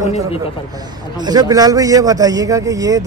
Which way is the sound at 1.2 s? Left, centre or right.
Centre.